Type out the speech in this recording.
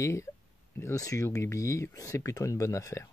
Le Studio Ghibli, c'est plutôt une bonne affaire.